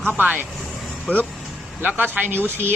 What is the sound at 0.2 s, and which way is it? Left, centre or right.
Speech, right.